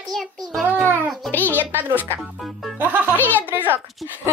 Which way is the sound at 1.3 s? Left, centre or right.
Left.